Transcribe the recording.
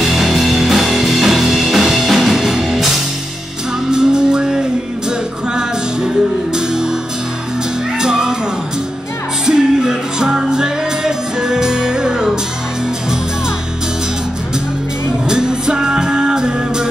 I'm the wave that crashes from a sea that turns its tail. Inside out every.